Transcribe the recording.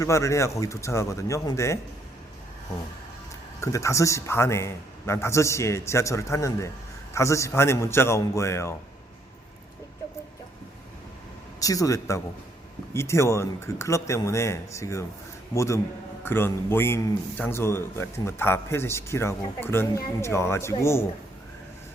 출발을 해야 거기 도착하거든요, 홍대에. 근데 5시 반에, 난 5시에 지하철을 탔는데 5시 반에 문자가 온 거예요. 취소됐다고. 이태원 그 클럽 때문에 지금 모든 그런 모임 장소 같은 거 다 폐쇄시키라고 그런 공지가 와가지고.